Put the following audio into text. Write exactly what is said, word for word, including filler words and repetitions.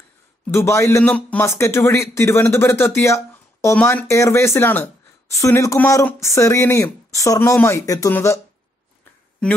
ദുബായിൽ നിന്നും മസ്കറ്റ് വഴി തിരുവനന്തപുരത്തെത്തിയ ഒമാൻ എയർവേസിലാണ് സുനിൽകുമാറും സെറീനയും സ്വർണവുമായി എത്തുന്നത്.